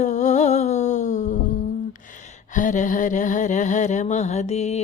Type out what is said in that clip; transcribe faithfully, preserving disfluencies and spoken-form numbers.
Hara Hara Hara Hara Mahadeva.